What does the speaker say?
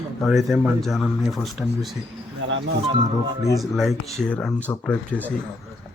ఎవరైతే మన ఛానల్ని ఫస్ట్ టైం చూస్తున్నారో, please like, share and subscribe చేసి.